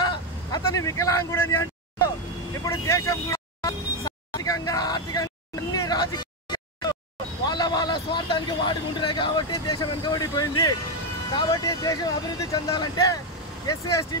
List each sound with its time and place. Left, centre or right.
0.0 s vehicle: centre
7.4 s a man's voice: centre